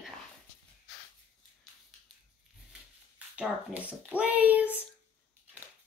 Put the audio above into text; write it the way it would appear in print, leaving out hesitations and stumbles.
Pack. Darkness Ablaze.